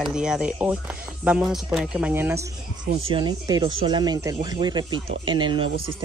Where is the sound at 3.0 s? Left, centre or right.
Right.